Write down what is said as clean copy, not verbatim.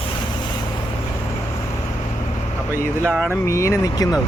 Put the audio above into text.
അപ്പോൾ ഇതിലാണ് മീൻ നിൽക്കുന്നത്.